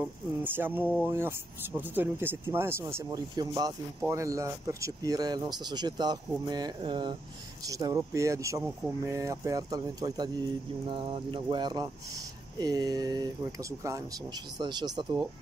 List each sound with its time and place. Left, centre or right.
0.0 s speech: centre